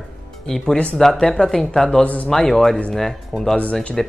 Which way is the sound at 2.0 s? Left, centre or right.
Left.